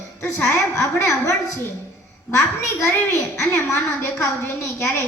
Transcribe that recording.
તો સાહેબ, આપણે અભણ છીએ. બાપની ગરીબી અને માનો દેખાવ જોઈને ક્યારેય.